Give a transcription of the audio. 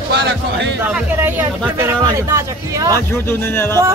Para correr. Aquele aí é de primeira qualidade aqui, ó. Ajuda o neném lá.